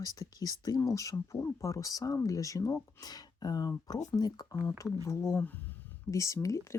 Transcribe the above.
Ось такий стимул, шампунь, парусан для жінок. Пробник. Тут було 8 мл.